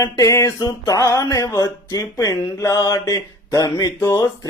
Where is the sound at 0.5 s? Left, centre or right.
Left.